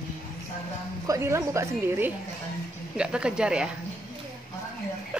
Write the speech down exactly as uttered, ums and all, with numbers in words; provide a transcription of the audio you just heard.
Kok Dila buka sendiri? Nggak terkejar ya?